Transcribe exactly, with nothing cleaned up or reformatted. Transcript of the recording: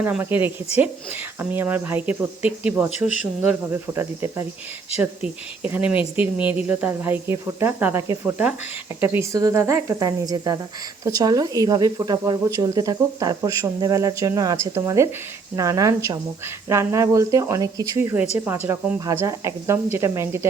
আমাকে রেখেছে, আমি আমার ভাইকে প্রত্যেকটি বছর সুন্দরভাবে ফোঁটা দিতে পারি। সত্যি এখানে মেজদির মেয়ে দিল তার ভাইকে ফোঁটা, দাদাকে ফোঁটা, একটা পিসতুতো দাদা, একটা তার নিজের দাদা। তো চলো এইভাবে ফোঁটা পর্ব চলতে থাকুক। তারপর সন্ধেবেলার জন্য আছে তোমাদের নানান চমক। রান্না বলতে অনেক কিছুই হয়েছে, পাঁচ রকম ভাজা একদম যেটা ম্যান্ডেটরি।